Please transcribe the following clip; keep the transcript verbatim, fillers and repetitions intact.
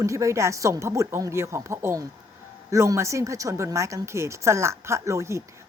ที่พระบิดาส่งพระบุตรองค์เดียวของพระองค์ ลงมาสิ้นพระชนบนไม้กางเขนสละพระโลหิต